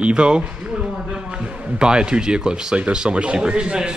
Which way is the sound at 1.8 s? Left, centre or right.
Right.